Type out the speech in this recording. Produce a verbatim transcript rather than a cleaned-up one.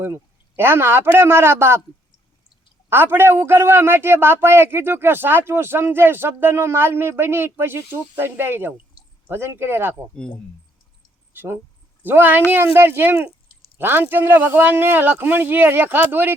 એમ આપણે મારા બાપ આપણે ઉગરવા માટે બાપાએ કીધું કે સાચું સમજે શબ્દનો માલમી બની પછી ચૂપ થઈને બેહી રહેવું, ભજન કરી રાખો. શું જો આની અંદર જેમ રામચંદ્ર ભગવાનને લક્ષ્મણજીએ રેખા દોરી.